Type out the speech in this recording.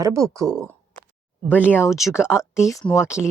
Buku. Beliau juga aktif mewakili